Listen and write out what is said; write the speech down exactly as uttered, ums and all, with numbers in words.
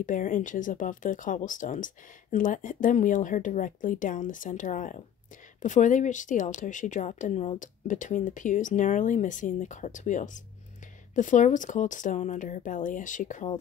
Bare inches above the cobblestones, and let them wheel her directly down the center aisle. Before they reached the altar, she dropped and rolled between the pews, narrowly missing the cart's wheels. The floor was cold stone under her belly as she crawled.